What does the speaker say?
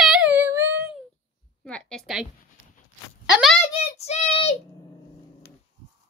Right, let's go. Emergency!